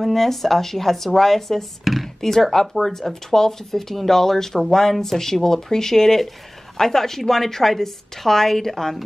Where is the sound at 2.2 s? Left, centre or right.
Centre.